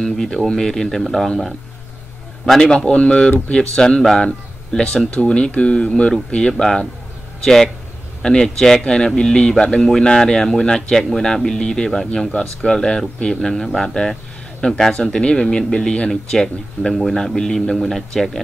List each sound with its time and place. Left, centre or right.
0.0 s a man's voice: centre
2.6 s a man's voice: centre
8.2 s a man's voice: centre
11.0 s a man's voice: centre